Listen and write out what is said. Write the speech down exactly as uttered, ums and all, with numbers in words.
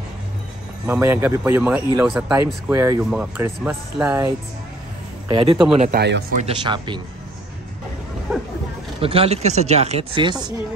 Mamayang gabi pa yung mga ilaw sa Times Square, yung mga Christmas lights. Kaya dito muna tayo for the shopping. Magalit ka sa jacket, sis?